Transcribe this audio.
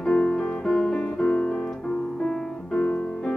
(no speech)